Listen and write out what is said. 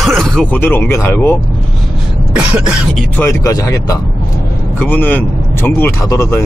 그거 그대로 옮겨 달고 E2ID까지 하겠다. 그분은 전국을 다 돌아다니는.